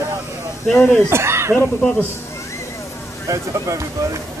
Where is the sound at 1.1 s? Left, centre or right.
Right.